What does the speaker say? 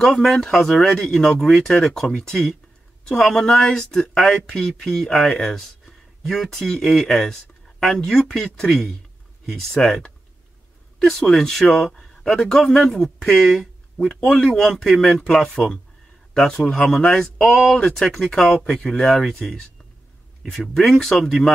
Government has already inaugurated a committee to harmonize the IPPIS, UTAS, and UP3, he said. This will ensure that the government will pay with only one payment platform that will harmonize all the technical peculiarities. If you bring some demand.